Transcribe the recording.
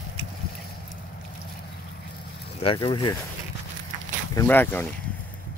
Back over here. Turn back on you.